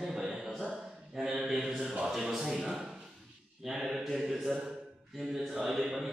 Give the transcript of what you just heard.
भइरहेको छ। यहाँनिर टेम्परेचर घटेको छैन। यहाँनिर टेम्परेचर अहिले पनि।